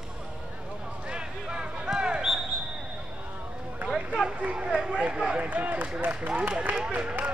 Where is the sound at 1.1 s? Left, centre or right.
Right.